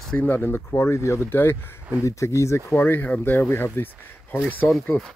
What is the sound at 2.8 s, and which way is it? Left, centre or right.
Speech, left.